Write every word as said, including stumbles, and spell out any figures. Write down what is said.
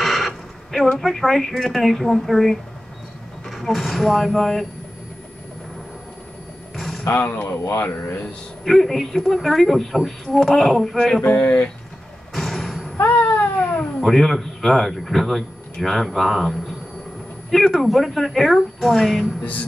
Hey, what if I try shooting an A C one thirty? I'll fly by it. I don't know what water is. Dude, A C one thirty goes so slow, fail. Chubby. Ah. What do you expect? It could like giant bombs. Dude, but it's an airplane. This is